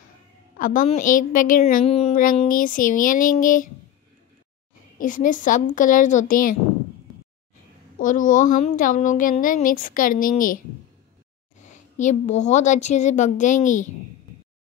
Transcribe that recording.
अब हम एक पैकेट रंग बिरंगी सेवियां लेंगे। इसमें सब कलर्स होते हैं और वो हम चावलों के अंदर मिक्स कर देंगे। ये बहुत अच्छे से पक जाएंगी।